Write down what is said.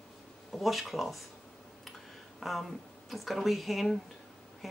A washcloth. It's got a wee hand.